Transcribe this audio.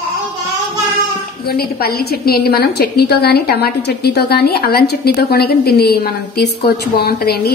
ఇదిగోండి, ఇది పల్లి చట్నీ అండి. మనం చట్నీతో గానీ, టమాటా చట్నీతో గానీ, అల్లం చట్నీతో కానీ దీన్ని మనం తీసుకోవచ్చు, బాగుంటది అండి.